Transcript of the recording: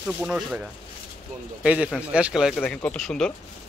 1500 টাকা। এই যে friends, ash colour একটা দেখেন কত সুন্দর।